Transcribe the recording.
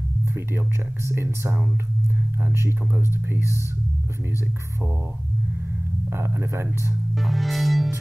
3D objects in sound, and she composed a piece of music for an event at